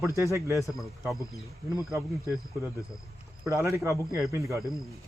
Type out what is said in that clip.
ఇప్పుడు చేసేకి లేదు సార్ మనకు crop booking. Minimum crop booking చేసి కుదరదు సార్. ఇప్పుడు already crop booking అయిపోయింది కాబట్టి.